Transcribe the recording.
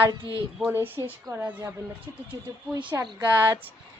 আর কি বলে শেষ করা যাবে না। ছোট ছোট পুঁই শাক গাছ।